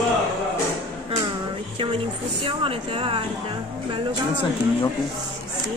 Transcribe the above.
Ah, mettiamo in infusione, tè verde. Bello caldo. Non senti il mio? Sì.